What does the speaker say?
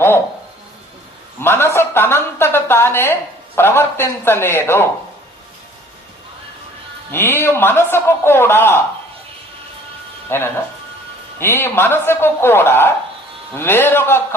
మనసు తనంతట తానే ప్రవర్తించలేదు. ఈ మనసుకు కూడా ఏనా, ఈ మనసుకు కూడా వేరొక.